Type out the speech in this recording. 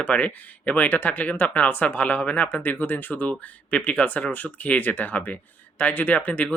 পারে এবং এটা থাকলে কিন্তু আপনার আলসার ভালো হবে না, আপনার দীর্ঘদিন শুধু পেপটিক আলসারের ওষুধ খেয়ে যেতে হবে। তাই যদি আপনি দীর্ঘ